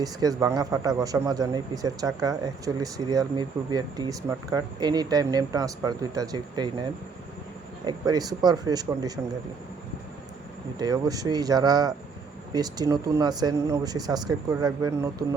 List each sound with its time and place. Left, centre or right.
0.0 s a man's voice: centre
7.9 s a man's voice: centre
10.8 s a man's voice: centre